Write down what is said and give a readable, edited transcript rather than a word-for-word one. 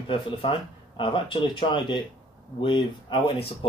Perfectly fine. I've actually tried it without any support.